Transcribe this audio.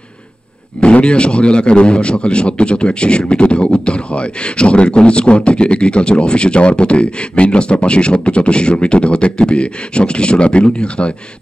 বিলোনিয়া শহর এলাকায় রবিবার সকালে সদ্যজাত এক শিশুর মৃতদেহ উদ্ধার হয়। শহরের কলেজ স্কোয়ার থেকে এগ্রিকালচার অফিসে যাওয়ার পথে মেইন রাস্তার পাশে সদ্যজাত শিশুর মৃতদেহ দেখতে পেয়ে সংশ্লিষ্টরা বিলোনিয়া থানায়।